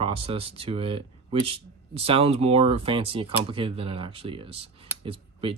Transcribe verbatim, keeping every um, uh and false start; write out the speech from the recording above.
Process to it, which sounds more fancy and complicated than it actually is. It's